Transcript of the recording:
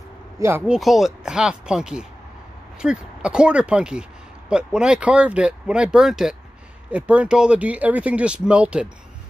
Yeah, we'll call it half punky. A quarter punky. But when I carved it, when I burnt it, it burnt all the, everything just melted.